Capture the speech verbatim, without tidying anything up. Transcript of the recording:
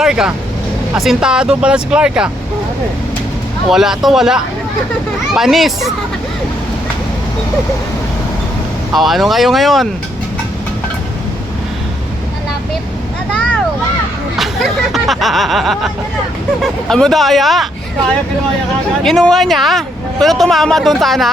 Clark ah. Asintado pala si Clark ah. Wala to, wala. Panis. Oh, ano kayo ngayon? Malapit na daw. Ano daya? Kaya kinuha niya kagad. Kinuha niya, pero tumama doon sana.